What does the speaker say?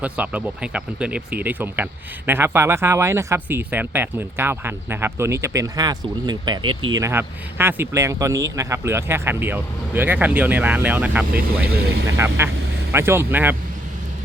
ทดสอบระบบให้กับเพื่อนๆ FC ได้ชมกันนะครับฝากราคาไว้นะครับ 489,000นะครับตัวนี้จะเป็น 5018 SP นะครับ 50 แรงตอนนี้นะครับเหลือแค่คันเดียว เหลือแค่คันเดียวในร้านแล้วนะครับสวยๆเลยนะครับอ่ะมาชมนะครับ